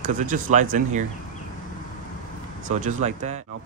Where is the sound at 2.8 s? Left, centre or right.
Right.